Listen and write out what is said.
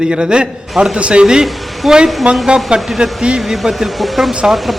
வருகிறது. அடுத்த செய்தி, குவைத் மங்காப் கட்டிட தீ விபத்தில் குற்றம் சாட்டப்பட்ட